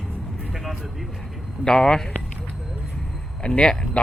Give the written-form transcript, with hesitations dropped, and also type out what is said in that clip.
ดออันเนี้ย